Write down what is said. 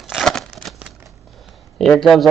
Here comes